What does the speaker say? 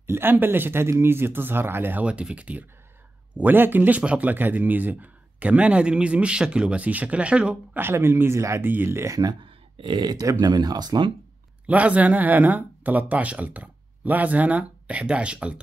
الآن بلشت هذه الميزة تظهر على هواتف كتير، ولكن ليش بحط لك هذه الميزة؟ كمان هذه الميزة مش شكله بس، هي شكلها حلو، أحلى من الميزة العادية اللي إحنا تعبنا منها أصلا. لاحظ هنا 13 Ultra، لاحظ هنا 11 Ultra.